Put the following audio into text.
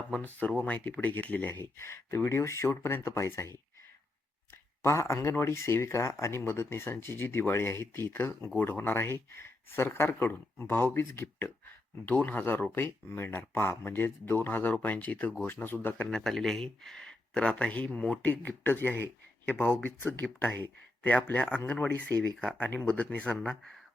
आपण सर्व माहिती पुढे घेतलेली आहे, तर व्हिडिओ शेवटपर्यंत पाहायचा आहे. पहा, अंगणवाडी सेविका आणि मदतनीसांची जी दिवाळी आहे ती इथं गोड होणार आहे. सरकारकडून भाऊबीज गिफ्ट 2000 रुपये मिळणार. पहा, म्हणजे 2000 रुपयांची इथं घोषणासुद्धा करण्यात आलेली आहे. तर आता ही मोठी गिफ्ट जी आहे, हे भाऊबीजचं गिफ्ट आहे, ते आपल्या अंगणवाडी सेविका आणि मदतनीसांना.